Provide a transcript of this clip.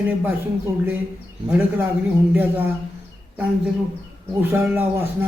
बाशिंग तोडले, भडकला अग्नी हुंड्याचा, त्यानंतर ओसाळला वासना.